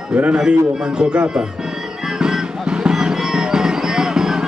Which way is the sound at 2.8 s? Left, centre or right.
Centre.